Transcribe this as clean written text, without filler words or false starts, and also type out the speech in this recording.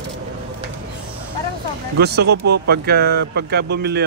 Parang sobra. Gusto ko po pagka bumili.